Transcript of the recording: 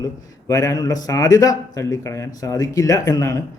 വരാനുള്ള സാധ്യത തള്ളിക്കളയാൻ സാധിക്കില്ല എന്നാണ്.